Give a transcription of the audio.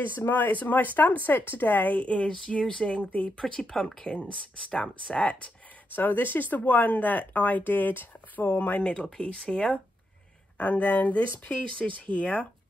My stamp set today is using the Pretty Pumpkins stamp set. So this is the one that I did for my middle piece here. And then this piece is here.